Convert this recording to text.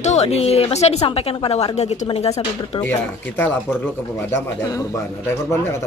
Itu maksudnya disampaikan kepada warga gitu, meninggal sampai berpelukan. Iya, kita lapor dulu ke pemadam ada yang korban. Ada korban nggak, kata.